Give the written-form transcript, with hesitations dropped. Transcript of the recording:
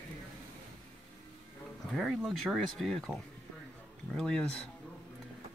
Very luxurious vehicle. It really is.